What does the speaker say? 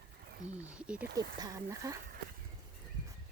นี่เอจะเก็บถ่านนะคะ